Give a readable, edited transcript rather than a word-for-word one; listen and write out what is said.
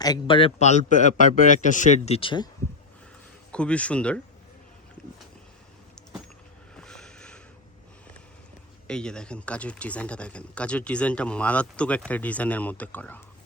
একবারে পার্পের একটা শেড দিচ্ছে, খুবই সুন্দর। এই যে দেখেন কাজের ডিজাইনটা দেখেন, কাজের ডিজাইনটা মারাত্মক একটা ডিজাইনের মধ্যে করা।